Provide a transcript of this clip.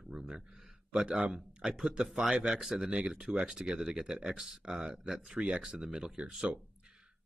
Room there. But I put the 5x and the negative 2x together to get that 3x in the middle here. So